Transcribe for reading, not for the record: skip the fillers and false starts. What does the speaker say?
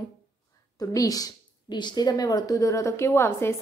તો ડીશથી તમે વર્તુળ દોરો તો કેવું આવશે?